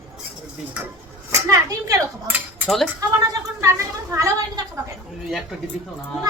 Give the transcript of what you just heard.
ডিম। না, ডিম কেন খাবো? তাহলে? খাবো না, যখন রান্না যখন ভালো হয়নি তা খাবো কেন? একটা ডিম দিত না।